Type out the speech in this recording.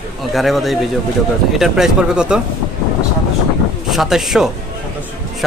গাড়ি বাদাই ভিডিও করেছে। এটার প্রাইস পড়বে কত? 2700।